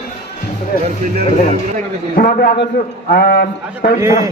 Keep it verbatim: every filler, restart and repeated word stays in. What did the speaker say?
ইতিমধ্যে আগত।